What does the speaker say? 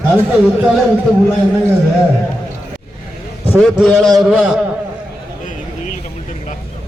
கரெக்டாக வித்தாலே வித்து போடலாம். என்னங்க அது? சேர்த்து 7000 ரூபா.